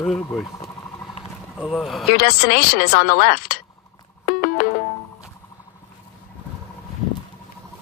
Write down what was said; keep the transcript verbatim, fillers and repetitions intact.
Oh boy. Allah. Your destination is on the left.